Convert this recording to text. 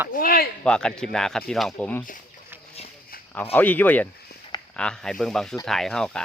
ว่ากันคลิปหน้าครับพี่น้องผม เอาอีกกี่บ่เย็น อ่ะให้เบิ่งบางสุดท้ายเฮากะ